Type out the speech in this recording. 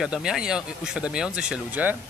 Uświadamiający się ludzie.